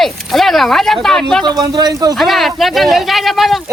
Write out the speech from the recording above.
અરે રવા દે. હું તો વાંદરો એમ કહું છું. અરે આટલા તો લઈ જાય ને મને.